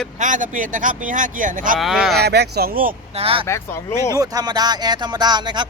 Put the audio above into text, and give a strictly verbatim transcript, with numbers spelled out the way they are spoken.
ห้า speed นะครับ มี ห้า เกียร์นะครับ อ่า มีแอร์แบ็กสองลูกนะฮะ แบ็กสองลูก วิทยุธรรมดา แอร์ธรรมดานะครับ